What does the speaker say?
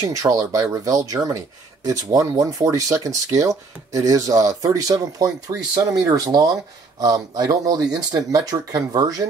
Trawler by Revell Germany. It's 1/142nd scale. It is 37.3 centimeters long. I don't know the instant metric conversion.